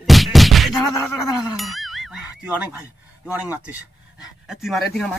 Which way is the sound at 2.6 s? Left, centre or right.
Centre.